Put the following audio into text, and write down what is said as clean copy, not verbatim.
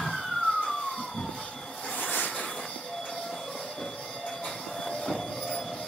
(no speech)